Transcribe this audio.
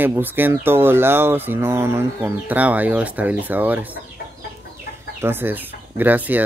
Busqué en todos lados y no encontraba yo estabilizadores. Entonces, gracias.